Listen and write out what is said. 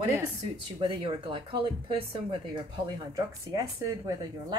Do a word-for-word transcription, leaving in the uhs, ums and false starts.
Whatever yeah. suits you, whether you're a glycolic person, whether you're a polyhydroxy acid, whether you're a